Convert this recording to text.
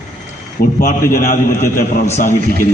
ഉൾപാർട്ടി ജനാധിപത്യത്തെ പ്രോത്സാഹിപ്പിക്കുന്ന.